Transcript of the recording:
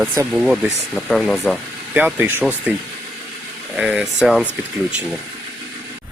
Це було десь, напевно, за п'ятий, шостий сеанс підключення.